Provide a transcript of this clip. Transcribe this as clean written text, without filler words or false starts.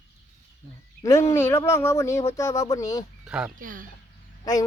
หนึ่งนี่รับรองว่าวันนี้พ่อจ้อยว่าวันนี้ ครับ จ้ะ ไอ้